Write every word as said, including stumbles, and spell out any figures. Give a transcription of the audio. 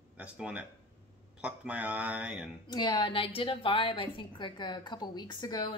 That's the one that plucked my eye and... Yeah, and I did a vibe, I think like a couple weeks ago.